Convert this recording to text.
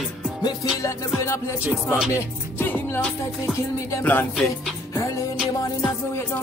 Me feel like me brain a play tricks for me. Dream last night they kill me, them plan fi. Early in the morning as me wake.